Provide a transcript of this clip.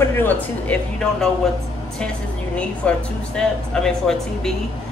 To do a two, if you don't know what tests you need for a two steps, I mean for a TB.